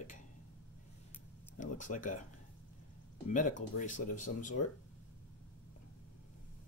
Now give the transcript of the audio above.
That looks like a medical bracelet of some sort.